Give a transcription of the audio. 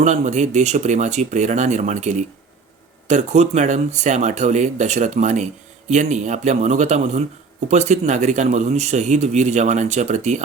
तरुणांमध्ये देशप्रेमाची प्रेरणा निर्माण केली. तर खोत मॅडम, सॅम आठवले, दशरथ माने यांनी आपल्या मनोगतामधून उपस्थित नागरिकांमधून शहीद वीर जवानांच्या प्रती.